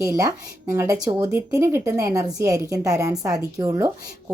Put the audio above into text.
നിങ്ങളുടെ ചോദ്യത്തിന് കിട്ടുന്ന എനർജി ആയിരിക്കും തരാൻ സാധിക്കുകയുള്ളൂ.